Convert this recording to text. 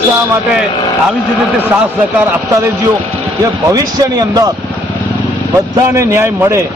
માટે આવી જ રીતે સાથ સહકાર આપતા રહેજો કે ભવિષ્યની અંદર બધાને ન્યાય મળે.